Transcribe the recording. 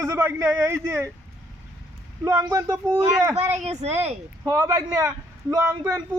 Bike না, এই যে লং প্যান্ট তো পুরে একবারে গেছে। হ বাইক না, লং প্যান্ট।